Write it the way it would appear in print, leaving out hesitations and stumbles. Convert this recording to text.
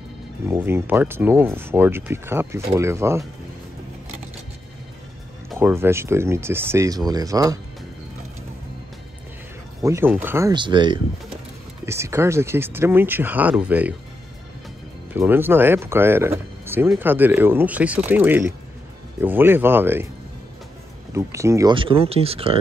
Moving Parts novo, Ford Pickup, vou levar. Corvette 2016, vou levar. Olha, um Cars, velho. Esse Cars aqui é extremamente raro, velho. Pelo menos na época era. Sem brincadeira, eu não sei se eu tenho ele. Eu vou levar, velho. Do King, eu acho que eu não tenho esse Cars.